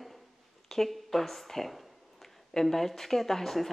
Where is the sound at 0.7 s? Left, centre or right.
Centre.